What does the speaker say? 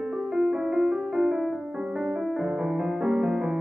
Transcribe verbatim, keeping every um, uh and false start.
(no speech)